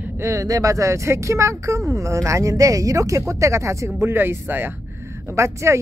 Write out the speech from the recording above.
네, 맞아요. 제 키만큼은 아닌데 이렇게 꽃대가 다 지금 물려 있어요. 맞죠?